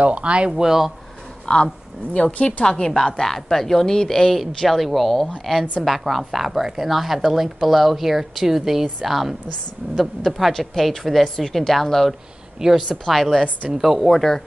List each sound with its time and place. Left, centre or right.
0.0 s speech: right
0.5 s speech: centre
1.5 s a woman's voice: left; by 5.9 s centre
6.0 s speech: centre
12.6 s speech: centre
12.9 s speech: centre